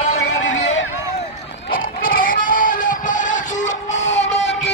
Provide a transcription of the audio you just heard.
लगा दीजिए।